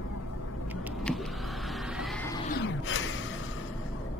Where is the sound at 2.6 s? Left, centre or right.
Left.